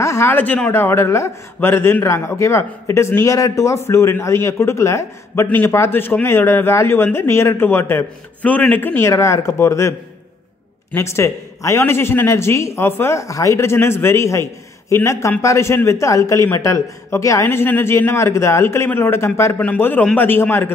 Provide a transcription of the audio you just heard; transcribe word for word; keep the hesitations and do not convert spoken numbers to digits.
ஹாலஜனோட ஆர்டரில் வருதுன்றாங்க. ஓகேவா? It is nearer to a fluorine. அது இங்கே கொடுக்கல, பட் நீங்கள் பார்த்து வச்சுக்கோங்க. இதோட வேல்யூ வந்து nearer to what? ஃப்ளூரினுக்கு நியரராக இருக்க போகிறது. Next, ionization energy of a hydrogen is very high in a comparison with alkali metal. Okay, ionization energy என்னவா இருக்குது? அல்கலி மெட்டலோட கம்பேர் பண்ணும்போது ரொம்ப அதிகமாக இருக்குது.